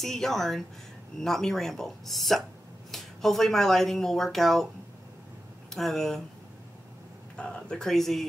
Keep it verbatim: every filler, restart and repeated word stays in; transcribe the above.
See yarn, not me ramble. So hopefully my lighting will work out. I have a, uh, the crazy